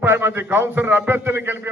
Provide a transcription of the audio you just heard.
30 మంది కౌన్సిలర్ అభ్యర్థులు గెలిపి.